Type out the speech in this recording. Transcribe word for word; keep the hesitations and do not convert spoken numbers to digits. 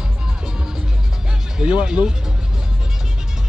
Where you at, Lou?